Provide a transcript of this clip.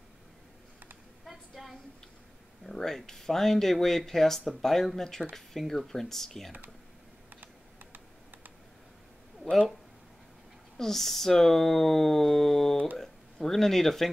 That's done. All right, find a way past the biometric fingerprint scanner. Well, so we're going to need a